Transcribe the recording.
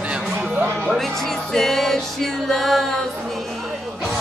When she says she loves me.